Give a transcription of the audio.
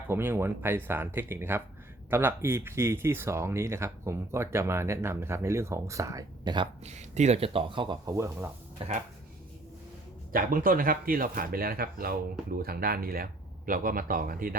ผมยังหวนไพศาลเทคนิคนะครับสำหรับ EP ที่ 2 นี้นะครับ ผมก็จะมาแนะนำนะครับในเรื่องของสายนะครับ ที่เราจะต่อเข้ากับ power ของเรานะครับ จากเบื้องต้นนะครับที่เราผ่านไปแล้วนะครับ เราดูทางด้านนี้แล้ว เราก็มาต่อกันที่